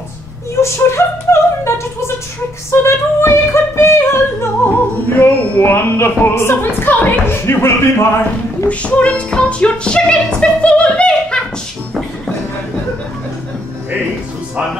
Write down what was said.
You should have known that it was a trick so that we could be alone. You're wonderful. Someone's coming. She will be mine. You shouldn't count your chickens before they hatch. Hey, Susanna.